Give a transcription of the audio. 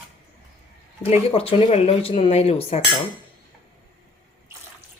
ഇതിലേക്ക് കുറച്ചുകൂടി വെള്ളം ഒഴിച്ച് നന്നായി ലൂസാക്കാം.